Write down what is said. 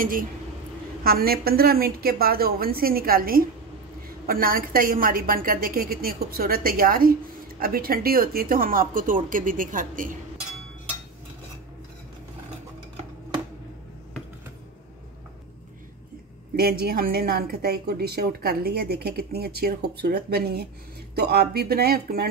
जी हमने 15 मिनट के बाद ओवन से निकाली और नानखटाई हमारी बनकर देखें कितनी खूबसूरत तैयार है। अभी ठंडी होती है तो हम आपको तोड़ के भी दिखाते हैं। ले जी हमने नानखटाई को डिश आउट कर ली है। देखें कितनी अच्छी और खूबसूरत बनी है। तो आप भी बनाएं और कमेंट।